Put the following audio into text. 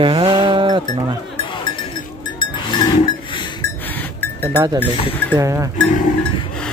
Tụi nó nè. Chân đá chạy lụt tiệt.